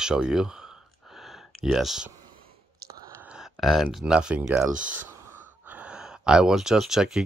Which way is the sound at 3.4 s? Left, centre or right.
Centre.